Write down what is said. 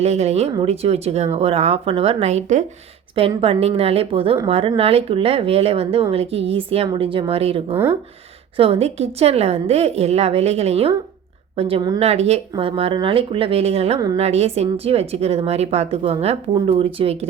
வேலைகளையும் முடித்து வச்சுக்கோங்க. ஒரு 1/2 an hour night spend பண்ணிங்கனாலே போதும், மறுநாளைக்குள்ளே வேலை வந்து உங்களுக்கு ஈஸியாக முடிஞ்ச மாதிரி இருக்கும். ஸோ வந்து கிச்சனில் வந்து எல்லா வேலைகளையும் கொஞ்சம் முன்னாடியே மறுநாளைக்குள்ள வேலைகளெல்லாம் முன்னாடியே செஞ்சு வச்சுக்கிறது மாதிரி பார்த்துக்கோங்க. பூண்டு உரித்து வைக்கிறது.